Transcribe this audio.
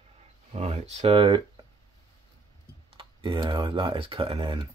Right, so yeah, that is cutting in.